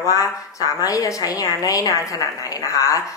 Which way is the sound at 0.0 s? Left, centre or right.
Left.